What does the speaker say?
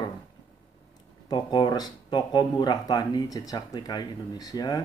Toko Murah Tani Jejak TKI Indonesia.